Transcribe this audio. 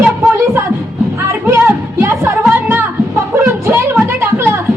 पोलिसात, RPF या सर्वांना पकडून जेलमध्ये टाकलं.